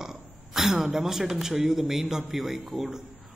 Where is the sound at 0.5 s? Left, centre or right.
Centre.